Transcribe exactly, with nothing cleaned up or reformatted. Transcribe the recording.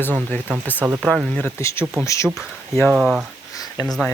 Зонду, як там писали правильно, міряти щупом щуп. Я, я не знаю.